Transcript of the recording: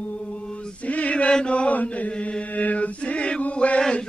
Usibe none usibe uw'ejo.